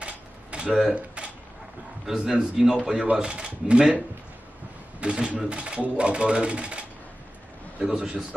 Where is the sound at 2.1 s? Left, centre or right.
Centre.